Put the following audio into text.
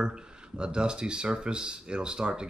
A dusty surface, it'll start to